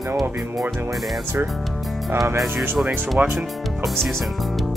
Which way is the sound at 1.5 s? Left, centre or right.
Centre.